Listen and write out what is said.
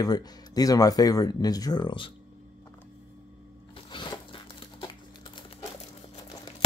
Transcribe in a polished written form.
These are my favorite Ninja Turtles.